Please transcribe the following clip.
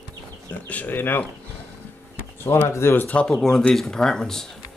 I'll show you now. So all I have to do is top up one of these compartments.